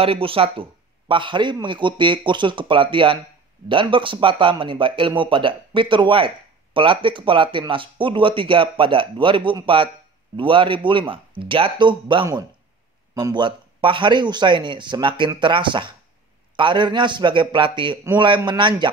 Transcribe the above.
2001, Fahri mengikuti kursus kepelatihan dan berkesempatan menimba ilmu pada Peter White, pelatih kepala timnas U23 pada 2004-2005. Jatuh bangun membuat Fahri Husaini semakin terasah. Karirnya sebagai pelatih mulai menanjak.